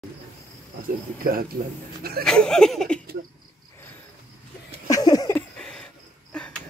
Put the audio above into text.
Langsung digaglan.